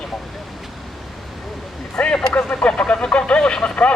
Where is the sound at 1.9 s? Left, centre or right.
Left.